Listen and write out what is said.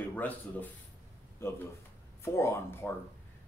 The rest of the forearm part.